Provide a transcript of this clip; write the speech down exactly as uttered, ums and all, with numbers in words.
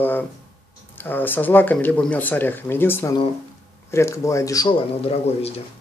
со злаками, либо мед с орехами. Единственное, оно редко бывает дешевое, но дорогое везде.